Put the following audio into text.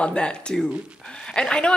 On that too. And I know.